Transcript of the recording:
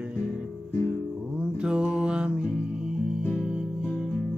Junto a mí.